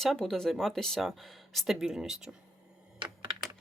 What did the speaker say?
Ця буде займатися стабільністю.